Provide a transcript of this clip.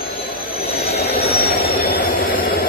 (no speech)